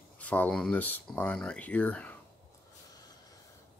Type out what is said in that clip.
Following this line right here.